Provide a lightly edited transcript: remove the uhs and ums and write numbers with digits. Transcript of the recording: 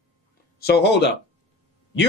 So hold up.